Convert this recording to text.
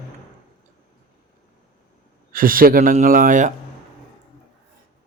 ശിഷ്യഗണങ്ങളായ.